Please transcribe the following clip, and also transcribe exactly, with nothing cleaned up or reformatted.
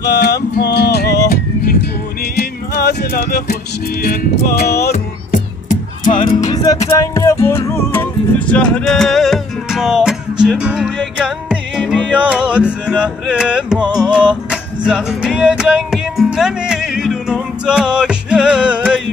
غم ها می‌خونیم از لب خشکی کارون. هر روز تنگ غروب تو شهر ما، چه بوی گندی میاد ز نهر ما. زخمی جنگیم نمی‌دونم تا کی.